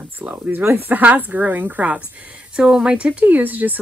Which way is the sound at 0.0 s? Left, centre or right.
Right.